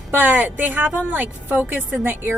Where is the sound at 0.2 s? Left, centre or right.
Right.